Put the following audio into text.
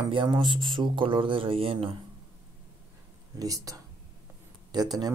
Cambiamos su color de relleno. Listo. Ya tenemos.